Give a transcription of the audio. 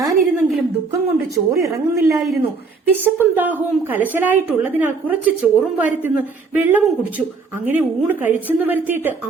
ഞാനിരുന്നെങ്കിലും ദുഃഖം കൊണ്ട് ചോറിറങ്ങുന്നില്ലായിരുന്നു. വിശപ്പും ദാഹവും കലശലായിട്ടുള്ളതിനാൽ കുറച്ച് ചോറും വാരിത്തിന്ന് വെള്ളവും കുടിച്ചു. അങ്ങനെ ഊണ് കഴിച്ചെന്ന് വരുത്തിയിട്ട്.